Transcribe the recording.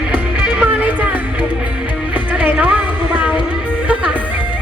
มาเลยจ้า จะได้น้องผู้เบา